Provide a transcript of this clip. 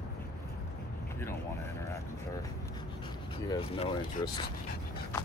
You don't want to interact with her. He has no interest.